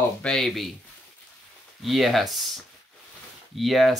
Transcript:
Baby. Yes. Yes.